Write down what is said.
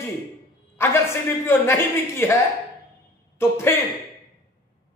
की। अगर सीडीपीओ नहीं भी की है तो फिर।